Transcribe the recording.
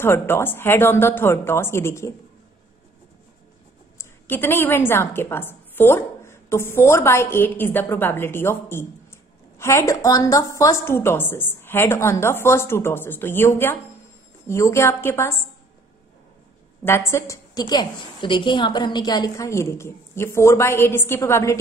Third toss, head on the third toss, ये देखिए कितने इवेंट्स हैं आपके पास, 4, तो 4/8 is the probability of E. Head on the first two tosses, head on the first two tosses, तो ये हो गया, ये हो गया आपके पास, that's it. ठीक है, तो देखिए यहां पर हमने क्या लिखा है, ये देखिए ये 4/8 इसकी प्रोबेबिलिटी।